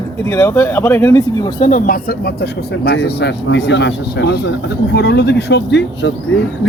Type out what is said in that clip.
এদিকে দেখো তো, আবার এখানে নিচে কি করছেন? মাছ চাষ করছেন? মাছের চাষ, নিচে মাছের চাষ। আচ্ছা, উপর হলো যে কি সবজি? সবজি।